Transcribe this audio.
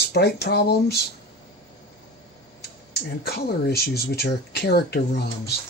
Sprite problems and color issues, which are character ROMs.